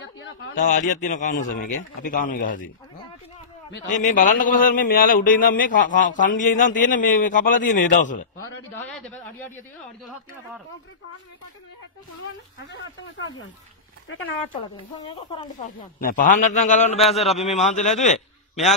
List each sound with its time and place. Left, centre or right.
0.0 s a sound: left
0.6 s speech: left
3.7 s speech: left
8.8 s a man's voice: centre
12.7 s speech: left
15.0 s speech: centre
17.0 s a man's voice: centre
17.6 s speech: left